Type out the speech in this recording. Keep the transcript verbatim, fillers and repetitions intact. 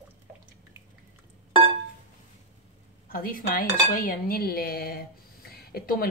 هضيف معايا شوية من التوم.